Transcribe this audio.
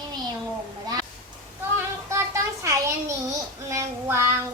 แมวงงมาได้ ก็ต้องใช้อันนี้มาวาง